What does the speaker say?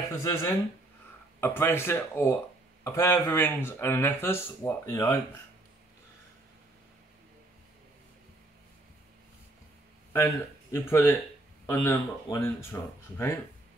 Necklaces in, a bracelet or a pair of earrings and a necklace, what you like. And you put it on them 1 inch marks, okay?